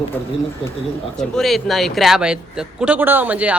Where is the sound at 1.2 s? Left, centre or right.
Centre.